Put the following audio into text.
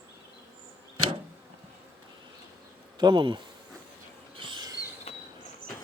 Tamam mı?